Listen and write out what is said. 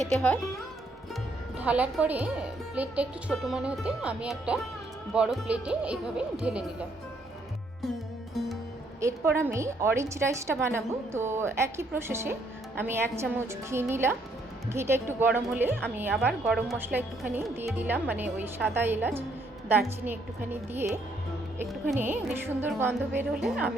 খেতে হয়। ঢালার পরে প্লেটটা একটু ছোটো মনে হতে আমি একটা বড় প্লেটে এইভাবে ঢেলে নিলাম। এরপর আমি অরেঞ্জ রাইসটা বানাবো। তো একই প্রসেসে আমি 1 চামচ ঘি নিলাম। ঘিটা একটু গরম হলে আমি আবার গরম মশলা একটুখানি দিয়ে দিলাম, মানে ওই সাদা এলাচ দারচিনি একটুখানি দিয়ে একটুখানি সুন্দর গন্ধ বের হলে আমি।